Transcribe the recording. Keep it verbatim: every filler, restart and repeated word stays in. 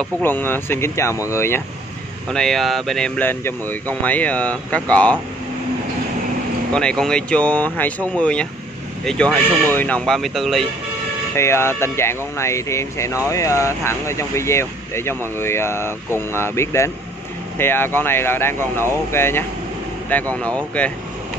Phúc Luân xin kính chào mọi người nhé. Hôm nay bên em lên cho mọi người con máy cắt cỏ. Con này con Echo hai sáu mươi nha, Echo hai sáu mươi nòng ba mươi tư ly. Thì tình trạng con này thì em sẽ nói thẳng ở trong video để cho mọi người cùng biết đến. Thì con này là đang còn nổ ok nhé, đang còn nổ ok.